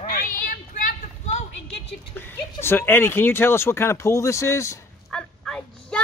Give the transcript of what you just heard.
I am. Grab the float and get your. So Eddie, can you tell us what kind of pool this is? A